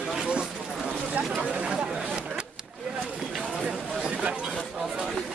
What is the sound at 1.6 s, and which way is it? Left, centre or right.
Speech, right.